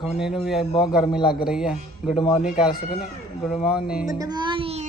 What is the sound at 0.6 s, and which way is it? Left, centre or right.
Speech, centre.